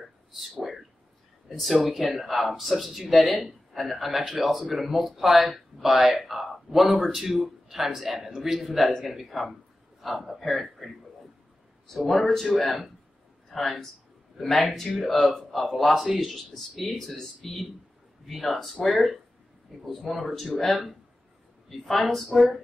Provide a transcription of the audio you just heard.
Squared. And so we can substitute that in, and I'm actually also going to multiply by 1 over 2 times m, and the reason for that is going to become apparent pretty quickly. So 1 over 2m times the magnitude of velocity is just the speed, so the speed v naught squared equals 1 over 2m v final squared.